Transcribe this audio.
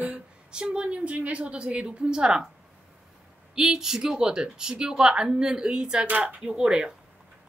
신부님 중에서도 되게 높은 사람. 이 주교거든. 주교가 앉는 의자가 요거래요.